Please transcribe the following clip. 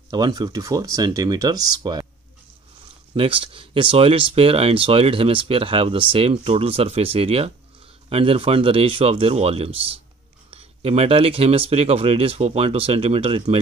154 centimeter square. Next, a solid sphere and solid hemisphere have the same total surface area, and then find the ratio of their volumes. A metallic hemispheric of radius 4.2 cm, it